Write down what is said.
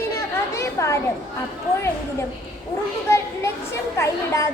അതേ ഭാരം. അപ്പോഴെങ്കിലും ഉറുമ്പുകൾ ലക്ഷ്യം കൈവിടാതെ.